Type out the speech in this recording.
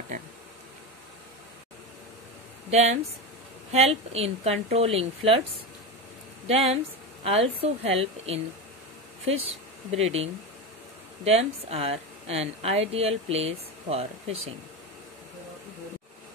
Dams help in controlling floods. Dams also help in fish breeding. Dams are an ideal place for fishing.